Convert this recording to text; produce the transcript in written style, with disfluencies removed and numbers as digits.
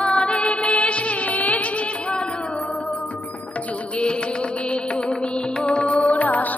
বেসেছি ভালো, যুগে যুগে তুমি মোর।